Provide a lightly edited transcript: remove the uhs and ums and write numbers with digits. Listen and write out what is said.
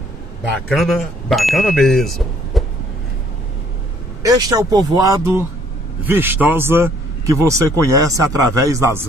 Bacana, bacana mesmo. Este é o povoado Vistosa que você conhece através das